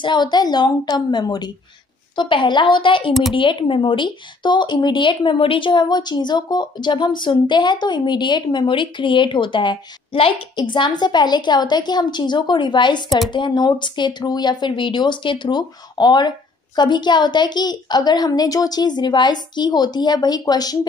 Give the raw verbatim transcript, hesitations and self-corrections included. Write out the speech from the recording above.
दूसरा होता है long term memory. तो पहला होता है इमीडिएट मेमोरी। तो इमीडिएट मेमोरी जो है वो चीज़ों को जब हम सुनते हैं तो immediate memory create होता है। Like like exam से पहले क्या होता है कि हम चीज़ों को रिवाइज करते हैं नोट्स के थ्रू या फिर वीडियोस के थ्रू, और कभी क्या होता है कि अगर हमने जो चीज़ रिवाइज की होती है वही क्वेश्चन।